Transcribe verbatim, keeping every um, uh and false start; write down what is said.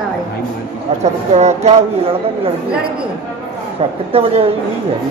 अच्छा, तो क्या, क्या हुई, लड़का की लड़की? लड़की। अच्छा, कितने बजे हुई है?